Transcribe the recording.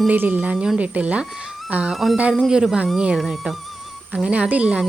ഇല്ലാഞ്ഞുകൊണ്ടിട്ടില്ല. ഉണ്ടായിരുന്നെങ്കിൽ ഒരു ഭംഗിയായിരുന്നു കേട്ടോ. അങ്ങനെ അതില്ലാഞ്ഞ.